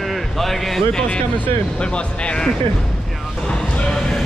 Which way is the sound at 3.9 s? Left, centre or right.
Centre.